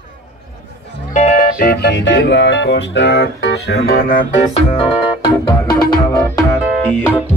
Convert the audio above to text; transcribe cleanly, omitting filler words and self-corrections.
Cheguei de lá acostado, chamando a atenção. O bailão tá lotado e eu.